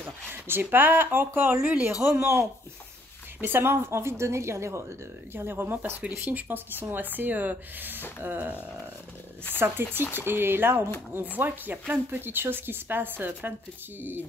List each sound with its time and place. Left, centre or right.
0.5 s speech: right
2.1 s speech: right
5.3 s speech: right
9.8 s speech: right